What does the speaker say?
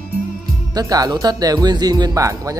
Tất cả nội thất đều nguyên zin nguyên bản các bác nhé.